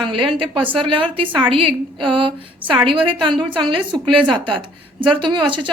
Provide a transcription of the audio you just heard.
चांगले आणि ते पसरल्यावर ती साडीवर हे तांदूळ चांगले सुकले जातात. जर तुम्ही अशाच्या